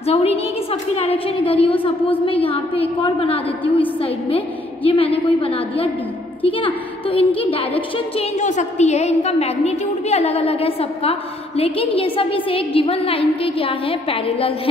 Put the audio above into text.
ज़रूरी नहीं है कि सबकी डायरेक्शन इधर ही हो। सपोज मैं यहाँ पे एक और बना देती हूँ इस साइड में, ये मैंने कोई बना दिया डी, ठीक है ना। तो इनकी डायरेक्शन चेंज हो सकती है, इनका मैग्नीट्यूड भी अलग अलग है सबका, लेकिन ये सब इस एक गिवन लाइन के क्या है, पैरेलल।